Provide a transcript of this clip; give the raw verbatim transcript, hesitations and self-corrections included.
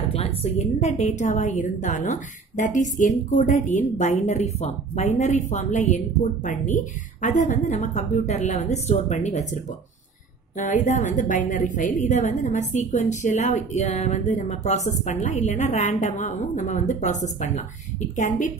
இருக்கலாம். ஸோ எந்த டேட்டாவாக இருந்தாலும் that is encoded in binary form. Binary ஃபார்மில் என்கோட் பண்ணி அதை வந்து நம்ம கம்ப்யூட்டரில் வந்து ஸ்டோர் பண்ணி வச்சுருப்போம். இதான் வந்து பைனரி ஃபைல். இதை வந்து நம்ம சீக்வென்ஷியலாக வந்து நம்ம ப்ராசஸ் பண்ணலாம், இல்லைன்னா ரேண்டமாகவும் நம்ம வந்து ப்ராசஸ் பண்ணலாம். It can be.